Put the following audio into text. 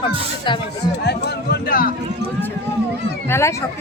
সব কিছুর দামই বেশি। বুঝছো? মেলায় সব।